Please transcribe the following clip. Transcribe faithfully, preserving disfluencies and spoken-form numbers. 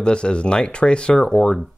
This is Night Tracer or